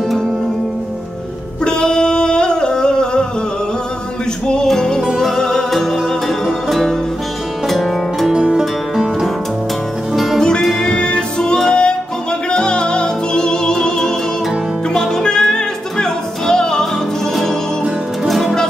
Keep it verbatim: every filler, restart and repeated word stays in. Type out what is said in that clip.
Para Lisboa. Por isso é com agrado que mando neste meu fado um abraço.